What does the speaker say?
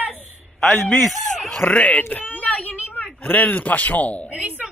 Almis Red. No, you need more. Red Passion.